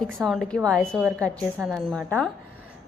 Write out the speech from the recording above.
సౌండ్కి voice over cut చేశాను అనమాట.